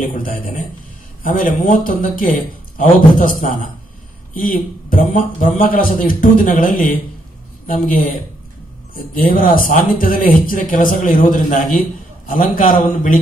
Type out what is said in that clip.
ಕೇಳಿಕೊಳ್ತಾ ಇದ್ದೇನೆ. ಆಮೇಲೆ 31ಕ್ಕೆ ಅವಭೃತ ಸ್ನಾನ. ಈ ಬ್ರಹ್ಮಕಲಶದ ಇಷ್ಟೂ ದಿನಗಳಲ್ಲಿ ನಮಗೆ ದೇವರ ಸಾನ್ನಿಧ್ಯದಲ್ಲಿ ಹೆಚ್ಚಿನ ಕೆಲಸಗಳು ಇರುವುದರಿಂದಾಗಿ ಅಲಂಕಾರವನ್ನು ಬೆಳಿಗ್ಗೆ.